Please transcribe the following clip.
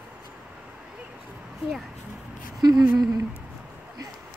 Yeah.